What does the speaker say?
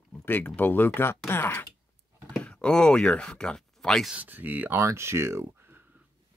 Big Beluca. Ah. Oh, you're got feisty, aren't you?